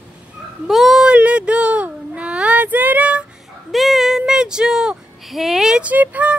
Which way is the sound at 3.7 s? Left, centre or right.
Centre.